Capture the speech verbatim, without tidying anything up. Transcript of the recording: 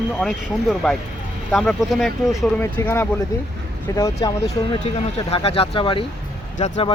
অনেক সুন্দর বাইক। তা আমরা প্রথমে একটু শোরুমের ঠিকানা বলে দিই। সেটা হচ্ছে, আমাদের শোরুমের ঠিকানা হচ্ছে ঢাকা যাত্রাবাড়ি, যাত্রাবাড়ি।